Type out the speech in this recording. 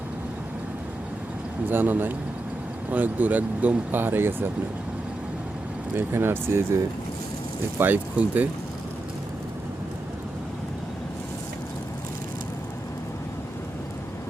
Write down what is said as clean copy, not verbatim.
জানা নাই। অনেক দূর, একদম পাহাড়ে গেছে আপনার। এখানে আসছি এই যে পাইপ খুলতে।